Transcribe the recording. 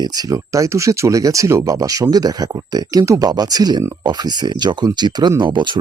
ছিল। তাই তো সে চলে গেছিল বাবার সঙ্গে দেখা করতে। কিন্তু বাবা ছিলেন অফিসে। যখন চিত্রার 9 বছর।